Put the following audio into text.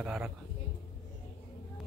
Haraka.